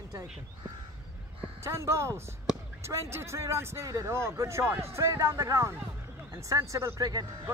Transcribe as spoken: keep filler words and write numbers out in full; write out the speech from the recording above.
Taken. ten balls, twenty-three runs needed. Oh, good shot. Straight down the ground. And sensible cricket. Good.